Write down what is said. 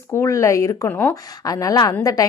ஸ்கூலில் இருக்கணும். அதனால் அந்த டைம்.